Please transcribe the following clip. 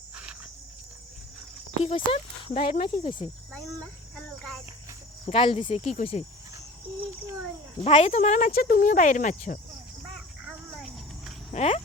কি কইছে ভাইয়ের মা? কি কইছে? গাল দিছে। কি কইছে? ভাইয়ে তোমার মারছো, তুমিও ভাইয়ের মারছো। হ্যাঁ।